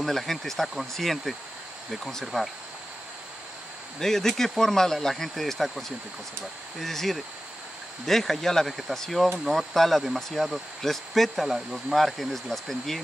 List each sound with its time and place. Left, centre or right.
0.0 s speech: centre
4.0 s speech: centre